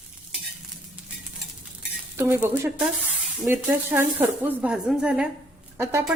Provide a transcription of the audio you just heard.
तुम्ही बघू शकता, मिरच्या छान खरपूस भाजून झाल्या. आता आपण